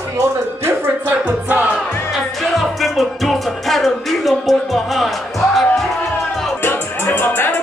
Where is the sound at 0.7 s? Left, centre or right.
Right.